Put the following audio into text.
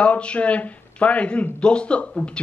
Че това е един доста